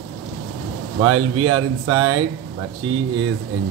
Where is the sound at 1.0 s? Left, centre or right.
Right.